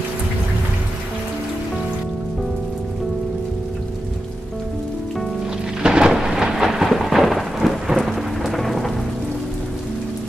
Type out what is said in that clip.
(no speech)